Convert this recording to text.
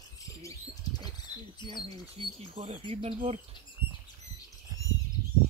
Here in Siquijor, Himmelbord.